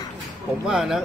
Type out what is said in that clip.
ผมว่านะ